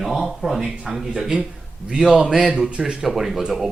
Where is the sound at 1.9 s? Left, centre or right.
Centre.